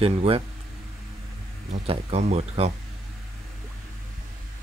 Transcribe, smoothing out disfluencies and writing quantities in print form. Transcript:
Trên web nó chạy có mượt không.